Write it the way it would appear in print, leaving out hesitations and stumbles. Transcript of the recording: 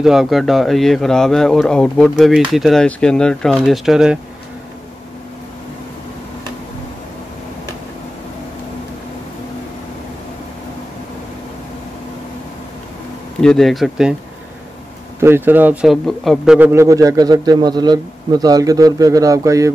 तो आपका ये ख़राब है। और आउटपुट पे भी इसी तरह इसके अंदर ट्रांजिस्टर है। ये देख सकते हैं। तो इस तरह आप सब ऑप्टोकपलर को चेक कर सकते हैं। मतलब मिसाल के तौर पे अगर आपका ये